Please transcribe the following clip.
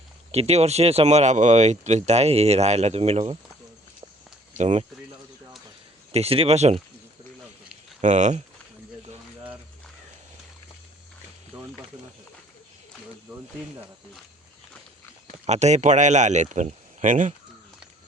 किती वर्षे समोर इथं आहे हे राहायला तुम्ही लोक? तुम्ही तिसरीपासून? हां. म्हणजे 2002 पासून असेल, 2, 3 झाला, 3. आता हे पडायला आलेत पण, है ना?